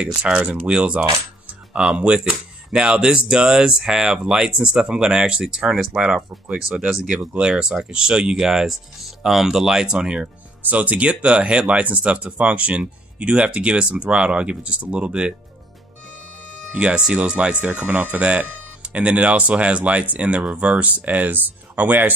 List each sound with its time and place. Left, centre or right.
0.0 s speech: right
16.7 s speech: right